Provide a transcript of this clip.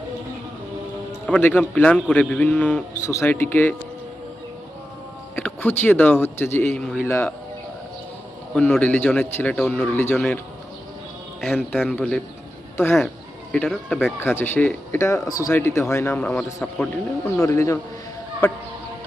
আবার দেখলাম প্ল্যান করে বিভিন্ন সোসাইটিকে একটা খুঁচিয়ে দেওয়া হচ্ছে যে এই মহিলা অন্য রিলিজনের, ছেলেটা অন্য রিলিজনের, হ্যান ত্যান বলে। তো হ্যাঁ, এটারও একটা ব্যাখ্যা আছে। সে এটা সোসাইটিতে হয় না, আমরা আমাদের সাবকন্টিনেন্টে অন্য রিলিজন, বাট।